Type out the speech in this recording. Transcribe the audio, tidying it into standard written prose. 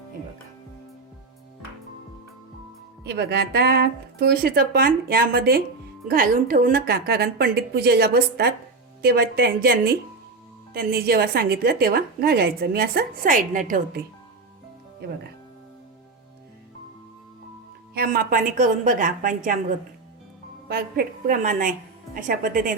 हे बघा, हे बघा, आता तुळशीचं पान यामध्ये घालून ठेवू नका, कारण पंडित पूजेला बसतात तेव्हा त्यांनी जेव्हा सांगितलं तेव्हा घालायचं. मी असं साईडनं ठेवते. हे बघा, ह्या मापाने करून बघा पंचामृत परफेक्ट प्रमाण आहे. अशा पद्धतीने.